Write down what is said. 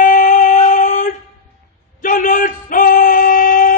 General.